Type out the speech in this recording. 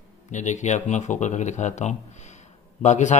ये देखिए, आपको मैं फोकस करके दिखा देता हूँ। बाकी सारे।